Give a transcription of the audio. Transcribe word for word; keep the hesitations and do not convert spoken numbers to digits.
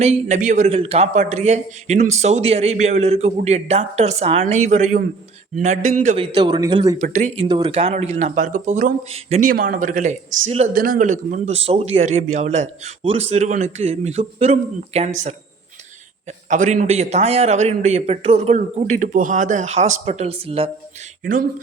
நபி அவர்கள் காப்பாற்றிய, இன்னும் சவுதி அரேபியாவில் இருக்கக்கூடிய டாக்டர்ஸ் அனைவரையும் நடுங்க வைத்த ஒரு நிகழ்வை பற்றி இந்த ஒரு காணொளியில் நாம் பார்க்க போகிறோம். கண்ணியமானவர்களே, சில தினங்களுக்கு முன்பு சவுதி அரேபியாவில் ஒரு சிறுவனுக்கு மிக பெரும் கேன்சர். அவரினுடைய தாயார், அவரினுடைய பெற்றோர்கள் கூட்டிட்டு போகாத ஹாஸ்பிட்டல்ஸ் இல்லை. இன்னும்.